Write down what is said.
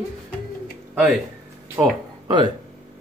Oi. Oh, oi.